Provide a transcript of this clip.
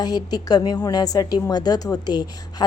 आहे ती कमी होण्यासाठी मदत होते.